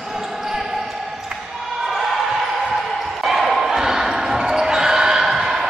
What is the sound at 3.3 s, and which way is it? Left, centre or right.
Basketball bounce, centre.